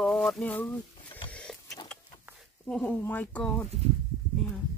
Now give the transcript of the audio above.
God เนี่ยเอ้ย โอ้ my god เนี่ย